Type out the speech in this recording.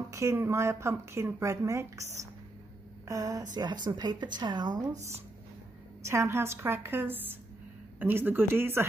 Myer pumpkin bread mix. See, I have some paper towels, Townhouse crackers, and these are the goodies. I